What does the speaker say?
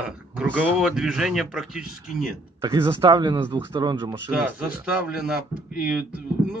Кругового движения практически нет. Так и заставлено с двух сторон же машины Да, стоят. Заставлено и, ну,